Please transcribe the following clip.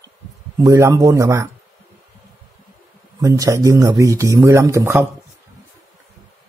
15V các bạn. Mình sẽ dừng ở vị trí 15.0.